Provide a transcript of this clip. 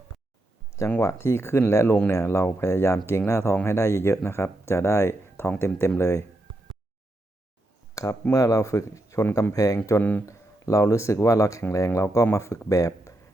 จังหวะที่ขึ้นและลงเนี่ยเราพยายามเกร็งหน้าท้องให้ได้เยอะๆนะครับ จะได้ท้องเต็มๆเลย ครับเมื่อเราฝึกชนกำแพงจนเรารู้สึกว่าเราแข็งแรงเราก็มาฝึกแบบ